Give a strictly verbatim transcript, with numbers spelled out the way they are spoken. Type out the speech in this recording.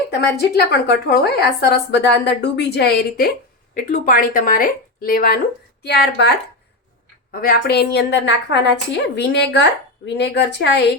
તમારે જેટલા પણ કઠોળ હોય, આ સરસ બધા અંદર ડૂબી જાય એ રીતે એટલું પાણી તમારે લેવાનું. ત્યારબાદ હવે આપણે એની અંદર નાખવાના છીએ વિનેગર. વિનેગર છે આ એક.